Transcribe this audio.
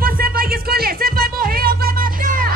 Você vai escolher, você vai morrer ou vai matar?